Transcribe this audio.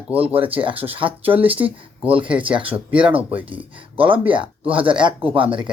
গোল করেছে 147টি, গোল খেয়েছে 192টি। Colombia 2001 Copa America.